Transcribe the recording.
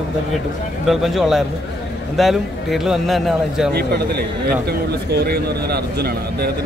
ഇതൊക്കെ കിട്ടും. Interval punch കൊള്ളായിരുന്നു. എന്തായാലും തിയേറ്ററിൽ തന്നെ തന്നെയാണ്. ഈ പടത്തിലെ ഏറ്റവും കൂടുതൽ സ്കോർ ചെയ്യുന്ന പറഞ്ഞാൽ അർജുനാണ്. അദ്ദേഹത്തിന്റെ.